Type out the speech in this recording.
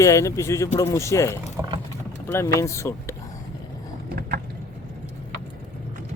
आहे ना, पिशवीच्या पुढं मुशी आहे. आपला मेन सोट.